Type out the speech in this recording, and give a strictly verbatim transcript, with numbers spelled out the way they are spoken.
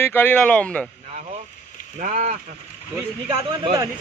કરીને લો અમને. ના હો ના. વીસની કાઢો ને તો દસની.